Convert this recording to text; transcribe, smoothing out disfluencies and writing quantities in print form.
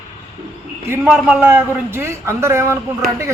తీన్మార్ మల్లయ్య గురించి అందరు ఏమనుకుంటారు అంటే ఇక